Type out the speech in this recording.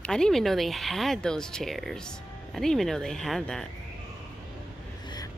I didn't even know they had those chairs. I didn't even know they had that.